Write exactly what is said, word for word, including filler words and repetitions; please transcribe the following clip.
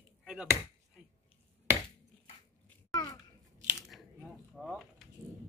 حيد أبا حيد. واخا.